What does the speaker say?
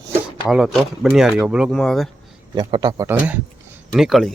હાલો તો બન્યા રહ્યો બ્લોગમાં. હવે ત્યાં ફટાફટ હવે નીકળી.